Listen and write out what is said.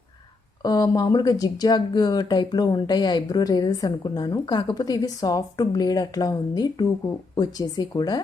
మామూలుగా జిగ్జాగ్ టైప్లో ఉంటాయి ఐబ్రో రేజర్స్ అనుకున్నాను, కాకపోతే ఇవి సాఫ్ట్ బ్లేడ్ అట్లా ఉంది. 2 వచ్చేసి కూడా.